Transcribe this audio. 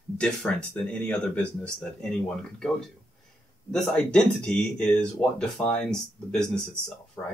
different than any other business that anyone could go to. This identity is what defines the business itself, right?